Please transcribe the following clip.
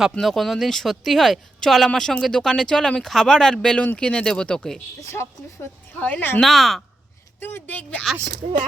স্বপ্ন কোনোদিন সত্যি হয়? চল আমার সঙ্গে দোকানে চল, আমি খাবার আর বেলুন কিনে দেবো তোকে। স্বপ্ন সত্যি হয় না? না। তুমি দেখবে আসবে।